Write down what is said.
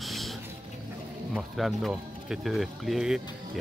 Mostrando este despliegue.